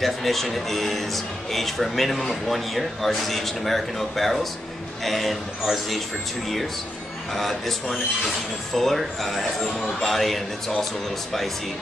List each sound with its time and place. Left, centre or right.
0.0 s a man's voice: centre
7.3 s a man's voice: centre
8.7 s a man's voice: centre